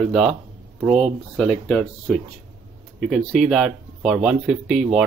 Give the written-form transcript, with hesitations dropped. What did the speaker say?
The probe selector switch. You can see that for 150 watt.